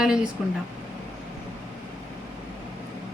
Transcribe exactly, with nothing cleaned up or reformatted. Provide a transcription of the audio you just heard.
Value తీసుకుంటాం.